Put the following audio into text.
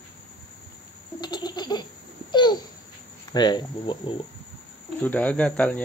Bobok, bobok. Sudah gatalnya.